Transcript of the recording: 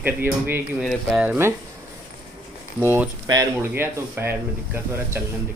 दिक्कत ये हो गई कि मेरे पैर में मोच, पैर मुड़ गया तो पैर में दिक्कत हो रहा है, चलने में।